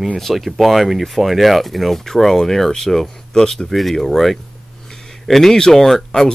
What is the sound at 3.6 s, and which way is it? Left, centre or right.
Speech, centre.